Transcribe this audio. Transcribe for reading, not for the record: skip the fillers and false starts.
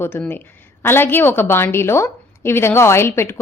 పోతుంది. అలాగే ఒక బాండీలో ఈ విధంగా ఆయిల్ పెట్టుకుని.